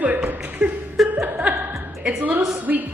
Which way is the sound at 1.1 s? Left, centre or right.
Right.